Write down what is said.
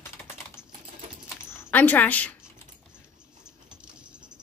I'm trash.